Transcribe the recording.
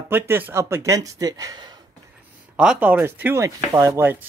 Put this up against it. I thought it was 2 inches by what it's